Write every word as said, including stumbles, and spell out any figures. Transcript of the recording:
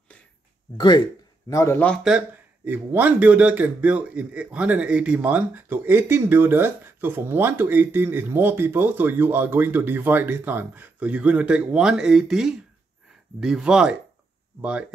Great. Now the last step, if one builder can build in one hundred eighty months, so eighteen builders, so from one to eighteen is more people, so you are going to divide this time. So you're going to take one eighty, divide by